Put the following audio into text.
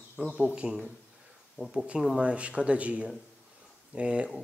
Um pouquinho, um pouquinho mais cada dia.